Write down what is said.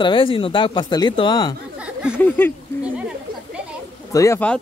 Otra vez y nos da pastelito, ah. Todavía falta.